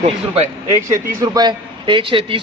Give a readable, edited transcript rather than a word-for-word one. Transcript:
30 रुपये, 130 रुपये, 130.